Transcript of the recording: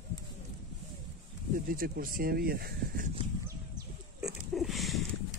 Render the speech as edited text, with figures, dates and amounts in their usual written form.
ये नीचे कुर्सियां भी है।